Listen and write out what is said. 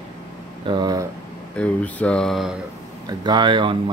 It was a guy on